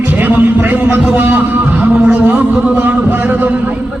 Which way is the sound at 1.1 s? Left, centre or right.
Right.